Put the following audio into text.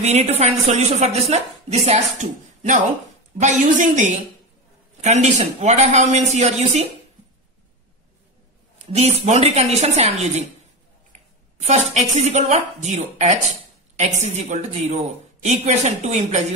We need to find the solution for this now. This as 2. Now, by using the condition, what I have means here, you see, these boundary conditions I am using. First, x is equal to what? 0. H, x is equal to 0. Equation 2 implies.